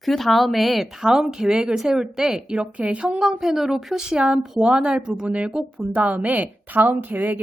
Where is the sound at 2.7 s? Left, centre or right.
Right.